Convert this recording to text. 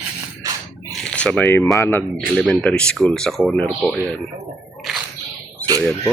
Sa may Manag Elementary School sa corner po, ayan. So ayan po.